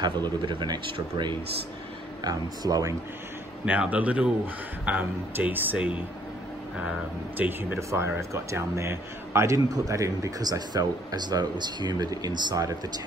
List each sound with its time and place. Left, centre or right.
0.0 s speech: right
2.2 s a man's voice: right
3.6 s speech: centre
7.3 s speech: right
7.9 s a man's voice: right